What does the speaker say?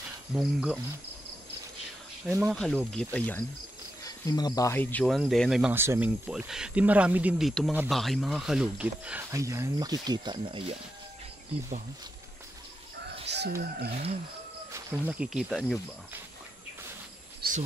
Bongga, oh. Ay, mga kalugit, ayan. May mga bahay dyan din, may mga swimming pool. Din marami din dito mga bahay, mga kalugit. Ayan, makikita na, ayan. Diba? So, ayan. Kung nakikita nyo ba? So,